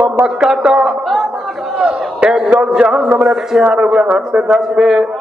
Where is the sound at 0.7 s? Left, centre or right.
Centre.